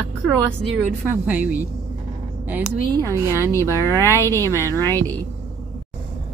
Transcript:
Across the road from my we. There's we, and we got a neighbor right there, man, right there.